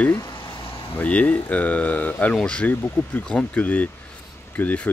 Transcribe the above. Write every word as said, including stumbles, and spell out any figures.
Vous voyez, euh, allongée, beaucoup plus grande que des, que des feuilles.